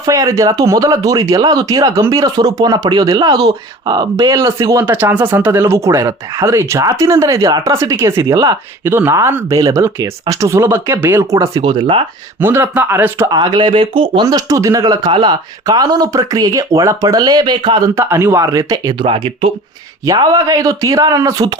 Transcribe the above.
FIR ಇದೆಯಲ್ಲ ಅಥವಾ ಮೊದಲ ದೂರು ಇದೆಯಲ್ಲ, ಅದು ತೀರಾ ಗಂಭೀರ ಸ್ವರೂಪವನ್ನು ಪಡೆಯೋದಿಲ್ಲ. ಅದು ಬೇಲ್ ಸಿಗುವಂಥ ಚಾನ್ಸಸ್ ಅಂಥದ್ದೆಲ್ಲವೂ ಕೂಡ ಇರುತ್ತೆ. ಆದರೆ ಈ ಜಾತಿ ನಿಂದನೆ ಇದೆಯಲ್ಲ, ಅಟ್ರಾಸಿಟಿ ಕೇಸ್ ಇದೆಯಲ್ಲ, ಇದು ನಾನ್ ಬೇಲೆಬಲ್ ಕೇಸ್. ಅಷ್ಟು ಸುಲಭಕ್ಕೆ ಬೇಲ್ ಕೂಡ ಸಿಗೋದಿಲ್ಲ. ಮುನಿರತ್ನ ಅರೆಸ್ಟ್ ಆಗಲೇಬೇಕು. ಒಂದಷ್ಟು ದಿನಗಳ ಕಾಲ ಕಾನೂನು ಪ್ರಕ್ರಿಯೆಗೆ ಒಳಪಡಲೇಬೇಕಾದಂಥ ಅನಿವಾರ್ಯತೆ ಎದುರಾಗಿತ್ತು. ಯಾವಾಗ ಇದು ತೀರಾ ನನ್ನ ಸುತ್ತ.